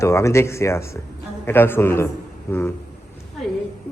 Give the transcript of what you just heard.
তো আমি দেখছি আছে, এটাও সুন্দর। হুম।